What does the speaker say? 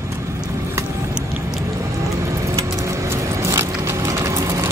(no speech)